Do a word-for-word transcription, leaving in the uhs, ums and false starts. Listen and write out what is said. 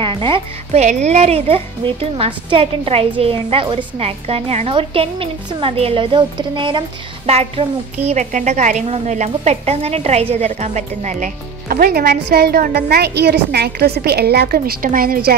ആണ്. അപ്പോൾ എല്ലാവരും ഇത് വീട്ടിൽ മസ്റ്റായിട്ടും ട്രൈ ചെയ്യേണ്ട ഒരു സ്നാക്ക് തന്നെയാണ്. ഒരു ടെൻ മിനിറ്റ്സ് മതിയല്ലോ, ഇത് ഒത്തിരി നേരം ബാറ്റർ മുക്കി വെക്കേണ്ട കാര്യങ്ങളൊന്നുമില്ല, നമുക്ക് പെട്ടെന്ന് തന്നെ ട്രൈ ചെയ്തെടുക്കാൻ പറ്റുന്നതല്ലേ. അപ്പോൾ നിവാൻസ് വേൾഡ് കൊണ്ടുവന്ന ഈ ഒരു സ്നാക്ക് റെസിപ്പി എല്ലാവർക്കും ഇഷ്ടമായെന്ന് വിചാരിക്കുന്നു.